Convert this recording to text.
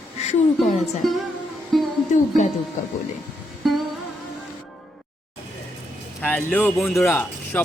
শুরু করা যাক দুগ্গা দুগ্গা বলে। হ্যালো বন্ধুরা, সব।